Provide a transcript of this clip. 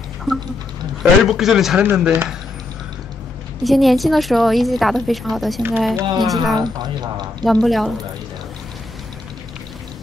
에이 먹기 전에 잘했는데. 以前年轻的时候 EZ 打得非常好的，现在年纪大了，防御塔玩不了了。受不了一点。